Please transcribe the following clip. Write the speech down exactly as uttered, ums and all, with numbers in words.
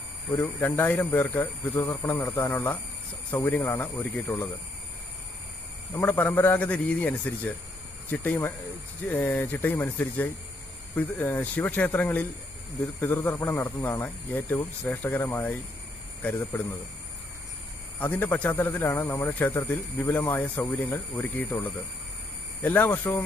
ഒരു രണ്ടായിരം പേർക്ക് പിതൃതർപ്പണം നടത്താനുള്ള സ- സൗകര്യങ്ങളാണ് ഒരുക്കിയിട്ടുള്ളത്. നമ്മുടെ പരമ്പരാഗത രീതി അനുസരിച്ച് ചിട്ടയും ഏഹ് ചിട്ടയും അനുസരിച്ച് പിതൃ- ഏഹ് ശിവക്ഷേത്രങ്ങളിൽ പി- പിതൃതർപ്പണം നടത്തുന്നതാണ് ഏറ്റവും ശ്രേഷ്ഠകരമായി കരുതപ്പെടുന്നത്. അതിന്റെ പശ്ചാത്തലത്തിലാണ് നമ്മുടെ ക്ഷേത്രത്തിൽ വിപുലമായ സൗകര്യങ്ങൾ ഒരുക്കിയിട്ടുള്ളത്. എല്ലാ വർഷവും.